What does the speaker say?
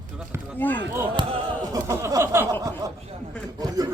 들어갔다 들어갔다.